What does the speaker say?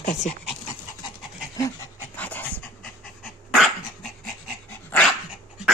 Cassie. Wat is?